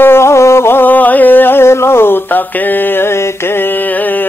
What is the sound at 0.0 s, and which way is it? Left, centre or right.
Music, left.